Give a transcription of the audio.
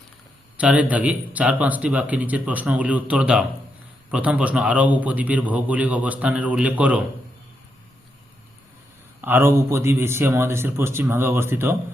চারের দাগে 4-5টি বাক্যে নিচের প্রশ্নগুলির উত্তর দাও। প্রথম প্রশ্ন, আরব উপদ্বীপের ভৌগোলিক অবস্থানের উল্লেখ করো। আরব উপদ্বীপ এশিয়া মহাদেশের পশ্চিম ভাগে অবস্থিত।